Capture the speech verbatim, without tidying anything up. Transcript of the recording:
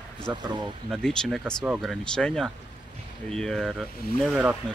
Zapravo nadići neka svoja ograničenja, jer nevjerojatno je.